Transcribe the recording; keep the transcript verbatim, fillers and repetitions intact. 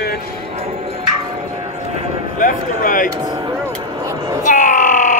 Left or right? Ah!